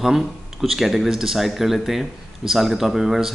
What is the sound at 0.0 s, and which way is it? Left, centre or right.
Speech, centre.